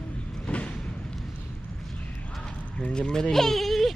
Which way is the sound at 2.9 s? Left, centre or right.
Centre.